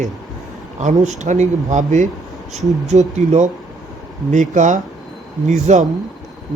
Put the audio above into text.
আনুষ্ঠানিকভাবে সূর্য তিলক মেকানিজম।